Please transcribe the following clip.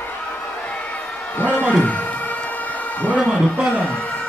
What am I doing? What am I doing? Balance.